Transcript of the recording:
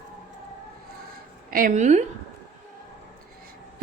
M.